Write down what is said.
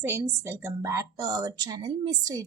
Friends, welcome back to our channel Mystery.